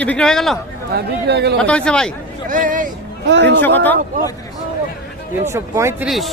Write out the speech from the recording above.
বিক্রি হয়ে গেল? কত হয়েছে ভাই? 300 কত? 335।